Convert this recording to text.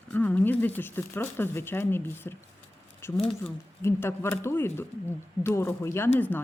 Ну, мені здається, що це просто звичайний бісер. Чому він так вартує дорого, я не знаю.